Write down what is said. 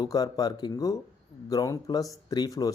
Two car parking, ground plus 3 floors.